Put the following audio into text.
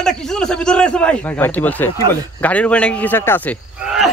কিছু ভিতরে রয়েছে ভাই। ভাই কি বলছে? কি বলে? গাড়ির উপরে নাকি কিছু একটা আছে।